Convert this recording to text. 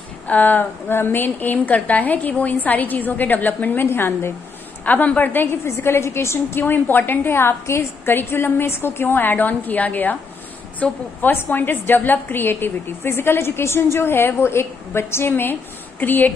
Main M करता है कि वो इन सारी चीजों के डेवलपमेंट में ध्यान दे। अब हम पढ़ते हैं कि फिजिकल एजुकेशन क्यों इंपॉर्टेंट है, आपके करिकुलम में इसको क्यों एड ऑन किया गया। So first point is develop creativity. Physical education जो है वो एक बच्चे में क्रिएटिव